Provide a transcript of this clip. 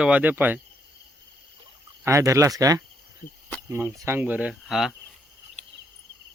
वादे पाय आहे धरलास काय? मग सांग बरं हा.